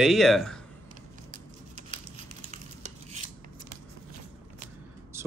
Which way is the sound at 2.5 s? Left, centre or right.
Centre.